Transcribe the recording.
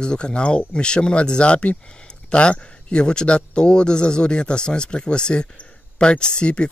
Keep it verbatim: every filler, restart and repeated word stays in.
Do canal, me chama no WhatsApp, tá? E eu vou te dar todas as orientações para que você participe.